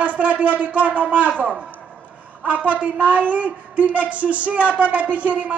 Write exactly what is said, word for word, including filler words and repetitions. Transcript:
Στρατιωτικών ομάδων. Από την άλλη, την εξουσία των επιχειρηματιών.